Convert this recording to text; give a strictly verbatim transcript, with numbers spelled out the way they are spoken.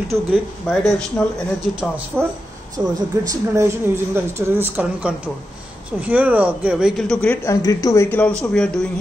To grid bidirectional energy transfer. So it's a grid synchronization using the hysteresis current control. So here uh, vehicle to grid and grid to vehicle also we are doing.